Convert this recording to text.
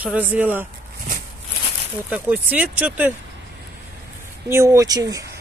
Развела. Вот такой цвет что-то не очень.